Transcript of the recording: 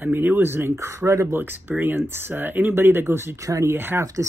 I mean, it was an incredible experience. Anybody that goes to China, you have to